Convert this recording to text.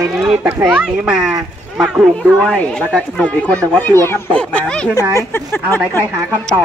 นี้ตะแคงนี้มาคลุมด้วย แล้วก็หนุ่มอีกคนหนึ่งว่ากลัวท่านตกน้ำใช่ไหมเอาไหนใครหาคำตอบ